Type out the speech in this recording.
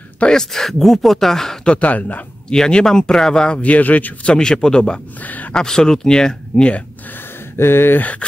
To jest głupota totalna. Ja nie mam prawa wierzyć w co mi się podoba. Absolutnie nie.